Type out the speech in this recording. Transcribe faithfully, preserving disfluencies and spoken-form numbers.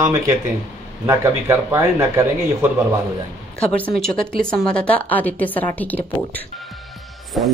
में कहते हैं, ना कभी कर पाए ना करेंगे, ये खुद बर्बाद हो जाएंगे। खबर समय जगत के लिए संवाददाता आदित्य सराठे की रिपोर्ट।